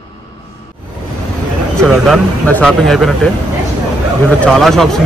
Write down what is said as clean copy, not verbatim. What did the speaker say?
చలో డన్, నా షాపింగ్ అయిపోయినట్టే. దీంట్లో చాలా షాప్స్.